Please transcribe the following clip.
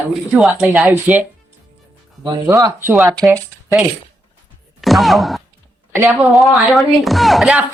શું વાત લઈને આવ્યું છે? બંધો. શું વાત છે? કઈ? એટલે આપણે હો આવ્યો નહીં. એટલે.